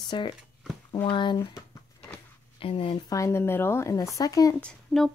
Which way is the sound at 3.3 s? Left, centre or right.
Left.